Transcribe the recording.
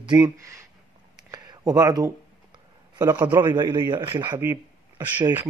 الدين. وبعد، فلقد رغب إلي أخي الحبيب الشيخ.